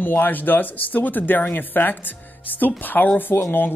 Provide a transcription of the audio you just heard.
Amouage does, still with the daring effect, still powerful and long